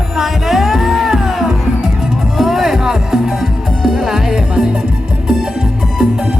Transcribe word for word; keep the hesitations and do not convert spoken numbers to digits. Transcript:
หน่อยเร็ว โอ้ยครับ ก็หลายเลยมาเนี่ย